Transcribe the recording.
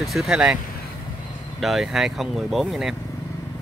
Xuất xứ Thái Lan, đời 2014 nha anh em.